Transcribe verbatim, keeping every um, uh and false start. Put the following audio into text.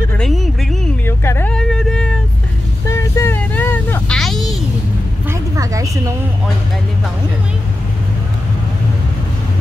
Brim, brim. E o cara, ai meu Deus, tô me acelerando. Ai! Vai devagar, senão, olha, vai levar um, hein?